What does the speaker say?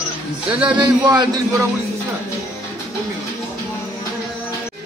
Kel la ben volta di por amor di.